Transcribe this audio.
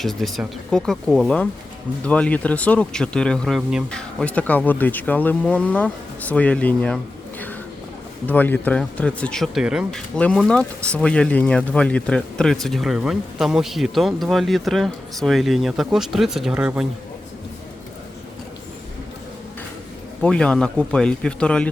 60. Кока-кола 2 літри 44 гривні. Ось така водичка лимонна, своя лінія 2 літри 34. Лимонад своя лінія 2 літри 30 гривень. Та мохіто 2 літри своя лінія також 30 гривень. Поляна купель 1,5.